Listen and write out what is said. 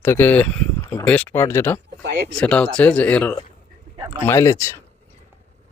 থেকে best part যেটা, সেটা হচ্ছে যে এর মাইলেজ।